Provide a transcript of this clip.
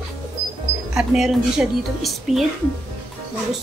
At meron din siya dito speed. Kung gusto